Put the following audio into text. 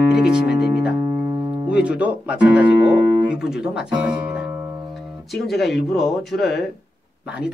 이렇게 치면 됩니다. 위에 줄도 마찬가지고 6분 줄도 마찬가지입니다. 지금 제가 일부러 줄을 많이